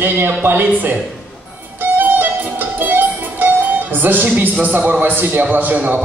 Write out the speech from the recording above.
Полиции. Зашибись на собор Василия Блаженного.